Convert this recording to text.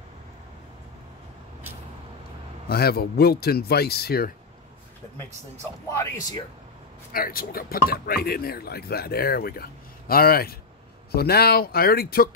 I have a Wilton vise here that makes things a lot easier. All right, so we're gonna put that right in there like that. There we go. All right. So now I already took